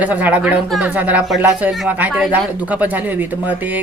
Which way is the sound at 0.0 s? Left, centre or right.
Centre.